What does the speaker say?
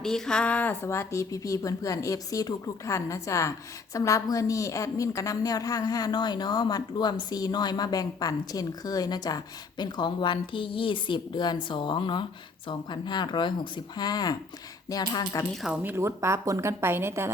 ดีค่ะ สวัสดีพี่ๆเพื่อนๆ FC ทุกๆท่านนะจ๊ะสำหรับเมื่อนี้แอดมินก็นำแนวทาง5น้อยเนาะมัดรวม4น้อยมาแบ่งปันเช่นเคยนะจ๊ะเป็นของวันที่ 20 เดือน 2 เนาะ2565 แนวทางกับมีเขามีรุดป้าปนกันไปในแต่ละ